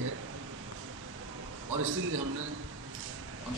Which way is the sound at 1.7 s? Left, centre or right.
Right.